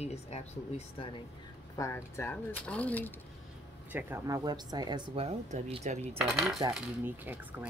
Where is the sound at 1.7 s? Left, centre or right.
Centre.